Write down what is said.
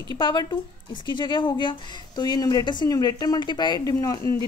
की पावर 2 इसकी जगह हो गया। तो ये न्यूमरेटर से न्यूमरेटर मल्टीप्लाई,